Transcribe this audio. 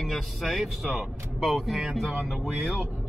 Us safe, so both hands on the wheel.